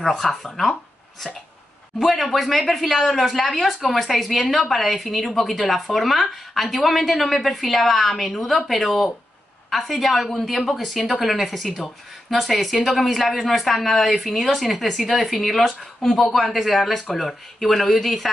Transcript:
Rojazo, ¿no? Sí. Bueno, pues me he perfilado los labios, como estáis viendo, para definir un poquito la forma. Antiguamente no me perfilaba a menudo, pero hace ya algún tiempo que siento que lo necesito. No sé, siento que mis labios no están nada definidos y necesito definirlos un poco antes de darles color. Y bueno, voy a utilizar